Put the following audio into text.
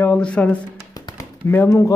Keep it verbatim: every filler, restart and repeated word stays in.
Alırsanız memnun.